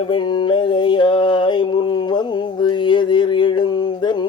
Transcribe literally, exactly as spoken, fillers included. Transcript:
வெண்ணகையாய் முன் வந்து எதிர் எழுந்தன்.